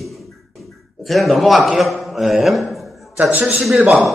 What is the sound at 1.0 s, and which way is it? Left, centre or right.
A man's voice, centre.